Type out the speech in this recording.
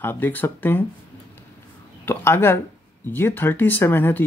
आप देख सकते हैं। तो अगर ये 37 है तो।